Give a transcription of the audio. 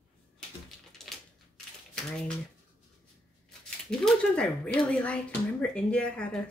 Fine. You know which ones I really liked? Remember India had a